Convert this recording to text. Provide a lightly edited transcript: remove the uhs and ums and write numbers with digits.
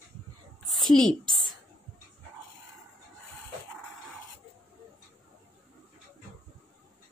Sleeps.